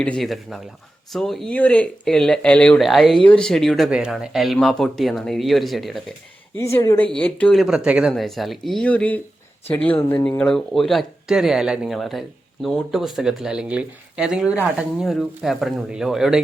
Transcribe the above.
ചെയ്തിട്ടുണ്ടാവില്ല. So ഈ ഒരു ഇലയുടെ ഈ ഒരു ചെടിയുടെ പേരാണ് എൽമ പൊട്ടി എന്നാണ് ഈ ഒരു ചെടിയുടെ പേര്. ഈ ചെടിയുടെ ഏറ്റവും വലിയ പ്രത്യേകത എന്താ വെച്ചാൽ ഈ ഒരു ചെടിയിൽ നിന്ന് നിങ്ങൾ ഒരു അറ്റൊരു ഇല നിങ്ങളുടെ നോട്ട് പുസ്തകത്തിൽ അല്ലെങ്കിൽ ഏതെങ്കിലും ഒരു അടഞ്ഞൊരു പേപ്പറിനുള്ളിലോ എവിടെ.